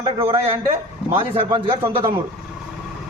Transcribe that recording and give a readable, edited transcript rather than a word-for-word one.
Contractor ఎవరయ్యా అంటే మాజీ సర్పంచ్ గారు సొంత తమ్ముడు.